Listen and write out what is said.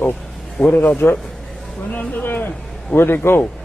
Oh, where did I drop? Went under there. Where'd it go?